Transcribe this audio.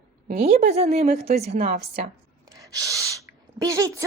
Ніби за ними хтось гнався. Шш, біжіть.